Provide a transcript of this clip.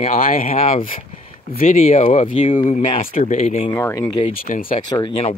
I have video of you masturbating or engaged in sex or, you know,